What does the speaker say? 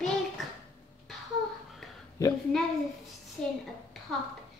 Big pop. Yep. We've never seen a pop.